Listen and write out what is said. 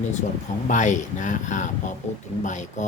ในส่วนของใบนะพอพูดถึงใบก็